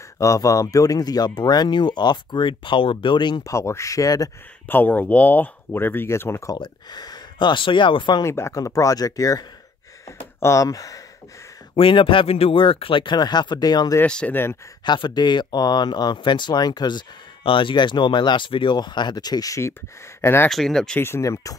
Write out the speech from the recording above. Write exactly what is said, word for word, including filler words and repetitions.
Of um, building the uh, brand new off-grid power building, power shed, power wall, whatever you guys want to call it. Uh, so yeah, we're finally back on the project here. Um, we ended up having to work like kind of half a day on this and then half a day on, on fence line because uh, as you guys know, in my last video, I had to chase sheep, and I actually ended up chasing them.